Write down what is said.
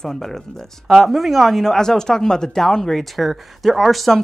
Phone better than this. Moving on, you know, as I was talking about the downgrades here, there are some